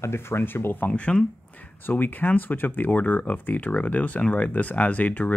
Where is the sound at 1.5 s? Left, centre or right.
Left.